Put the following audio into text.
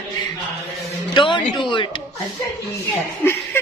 Don't do it. अच्छा ठीक है।